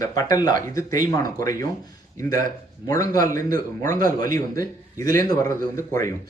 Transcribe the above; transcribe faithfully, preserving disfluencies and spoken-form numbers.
இந்த பட்டல்லா இது தேய்மானம் குறையும். இந்த முழங்கால்லேருந்து முழங்கால் வலி வந்து இதுலேருந்து வர்றது வந்து குறையும்.